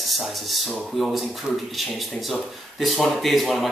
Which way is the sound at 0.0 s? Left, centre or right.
Centre.